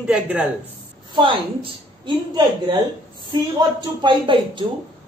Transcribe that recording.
Integrals. Find integral 0 to pi by 2.